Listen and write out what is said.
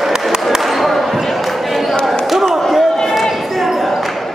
Come on, kid.